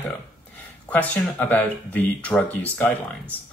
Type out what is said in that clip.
Question about the drug use guidelines.